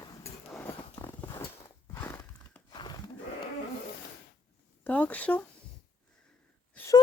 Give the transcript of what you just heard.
Так що.